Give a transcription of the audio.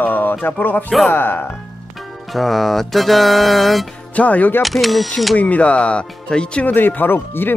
자, 보러 갑시다. 자, 짜잔. 자, 여기 앞에 있는 친구입니다. 자, 이 친구들이 바로 이름.